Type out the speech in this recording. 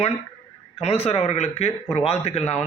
Kamal sir அவர்களுக்கு ஒரு வாழ்த்துக்கள். நான்.